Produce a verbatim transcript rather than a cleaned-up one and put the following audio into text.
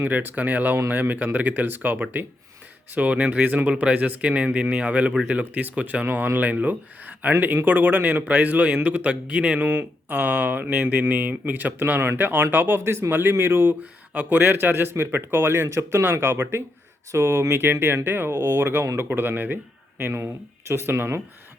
Rates కానీ ఎలా ఉన్నాయో మీకు అందరికీ తెలుసు కాబట్టి, సో నేను రీజనబుల్ ప్రైజెస్కి నేను దీన్ని అవైలబిలిటీలోకి తీసుకొచ్చాను ఆన్లైన్లో. అండ్ ఇంకోటి కూడా నేను ప్రైస్లో ఎందుకు తగ్గి నేను ఆ, నేను దీన్ని మీకు చెప్తున్నాను అంటే, on top of this మళ్ళీ మీరు ఆ కొరియర్ ఛార్జెస్ మీరు పెట్టుకోవాలి అని చెప్తున్నాను కాబట్టి, సో మీకేంటి అంటే ఓవర్గా ఉండకూడదు అనేది నేను చూస్తున్నాను.